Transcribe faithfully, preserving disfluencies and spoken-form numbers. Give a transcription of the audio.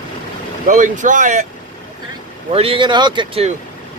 But we can try it. Okay. Where are you gonna hook it to?